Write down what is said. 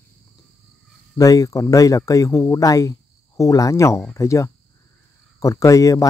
Đây, còn đây là cây hu đay, hu lá nhỏ, thấy chưa? Còn cây.